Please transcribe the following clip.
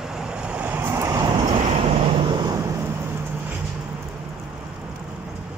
(no speech)